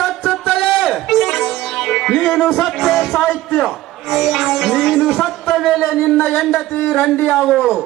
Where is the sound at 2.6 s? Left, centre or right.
Centre.